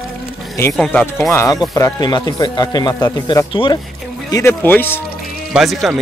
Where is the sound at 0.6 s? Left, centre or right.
Centre.